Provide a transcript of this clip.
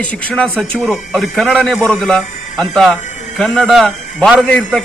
ಶಿಕ್ಷಣ ಸಚಿವರು ಅವ್ರಿಗೆ ಕನ್ನಡನೇ ಬರೋದಿಲ್ಲ ಅಂತ ಕನ್ನಡ ಬಾರದೇ.